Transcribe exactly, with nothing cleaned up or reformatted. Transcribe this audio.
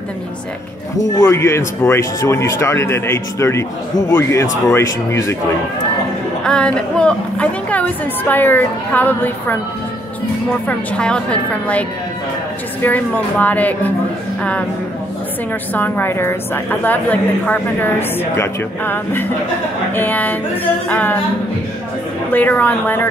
The music. Who were your inspirations? So when you started at age thirty, who were your inspiration musically? Um, well, I think I was inspired probably from more from childhood, from like just very melodic um, singer-songwriters. I, I loved like the Carpenters. Gotcha. Um, and um, later on, Leonard.